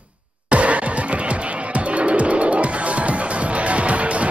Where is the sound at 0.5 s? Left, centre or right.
Right.